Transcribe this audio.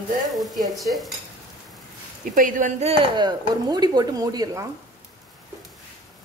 வந்து ஊற்றியாச்சு. இப்போ இது வந்து ஒரு மூடி போட்டு மூடிடலாம்.